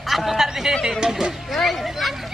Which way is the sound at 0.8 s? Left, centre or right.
Right.